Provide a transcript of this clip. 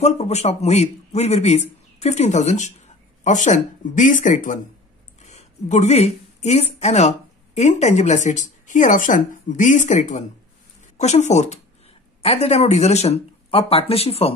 Equal proportion of Mohit will be rupees 15,000. Option B is correct one. Goodwill is an intangible assets. Here option B is correct one. Question fourth. At the time of dissolution of partnership firm,